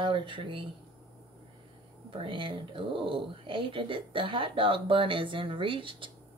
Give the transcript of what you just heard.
Dollar Tree brand. Ooh, hey, the hot dog bun is enriched.